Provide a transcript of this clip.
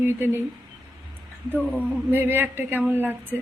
পৃথিবীতে নেই। তো ভেবে একটা কেমন লাগছে।